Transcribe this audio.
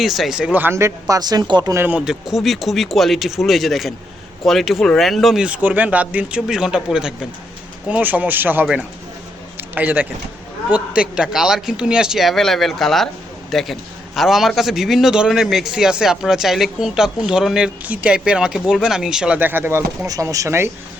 Size, এগুলো 100% কটনের মধ্যে, খুবই খুবই কোয়ালিটিফুল। এই যে দেখেন, কোয়ালিটিফুল, র্যান্ডম ইউজ করবেন, রাত দিন 24 ঘন্টা পরে থাকবেন, কোনো সমস্যা হবে না। এই যে দেখেন, প্রত্যেকটা কালার কিন্তু নিয়ে আসছি, অ্যাভেলেবেল কালার। দেখেন, আরও আমার কাছে বিভিন্ন ধরনের মেক্সি আছে, আপনারা চাইলে কোনটা কোন ধরনের কী টাইপের আমাকে বলবেন, আমি ইনশাল্লাহ দেখাতে পারবো, কোনো সমস্যা নাই।